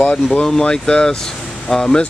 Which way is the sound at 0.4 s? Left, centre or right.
Centre.